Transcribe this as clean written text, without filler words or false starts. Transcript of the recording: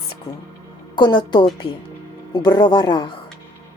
Конотопі, Броварах.